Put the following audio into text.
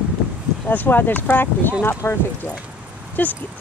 That's why there's practice. You're not perfect yet. Just.